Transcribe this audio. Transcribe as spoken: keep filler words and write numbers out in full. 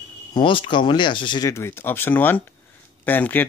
Most commonly associated with option one pancreatitis.